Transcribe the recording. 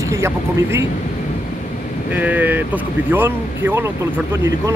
Και η αποκομιδή των σκουπιδιών και όλων των τβερτών υλικών.